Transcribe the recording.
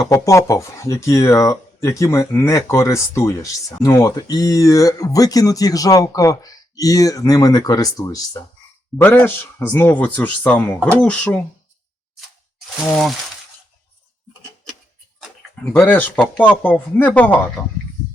Попапов, якими не користуєшся. От, і викинуть їх жалко, і ними не користуєшся. Береш знову цю ж саму грушу. О, береш попапов, небагато.